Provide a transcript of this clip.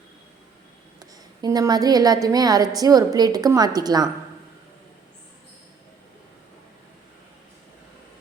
இந்த மாதிரி எல்லாத்தையுமே அரைச்சி ஒரு பிளேட்டுக்கு மாற்றிக்கலாம்.